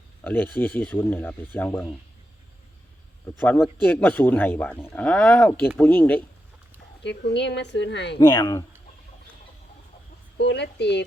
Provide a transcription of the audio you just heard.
เอาเลข440นี่ล่ะไปเสี่ยงเบิ่ง ฝันว่าเก๊กมาศูนย์ให้บาดนี่อ้าวเก๊กผู้หญิงเด้ เก็บผู้เงี้ยงมาศูนย์ให้ แม่น ปูและตี